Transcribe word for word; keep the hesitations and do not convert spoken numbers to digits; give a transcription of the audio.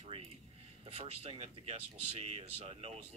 Three. The first thing that the guests will see is uh, Noah's.